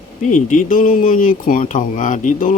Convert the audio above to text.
ပြီးရင်ဒီသုံးလုံးပေါင်းချင်းခွန်အထောင်ကဒီသုံး